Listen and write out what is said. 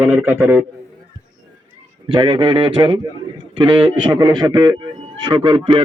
কাতারে জায়গা করে নিয়েছেন। তিনি সকলের সাথে সকল প্লেয়ার।